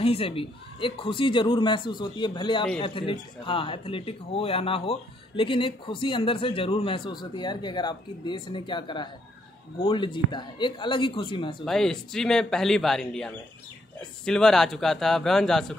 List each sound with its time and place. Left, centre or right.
0.0 s speech: left
11.6 s a man's voice: centre